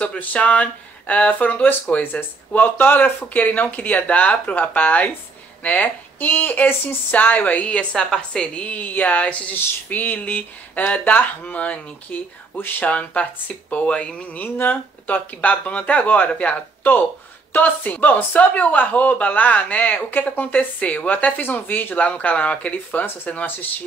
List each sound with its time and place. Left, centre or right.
0.0 s speech: left
12.5 s speech: left
12.9 s speech: left